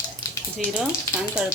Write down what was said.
जिरं छान.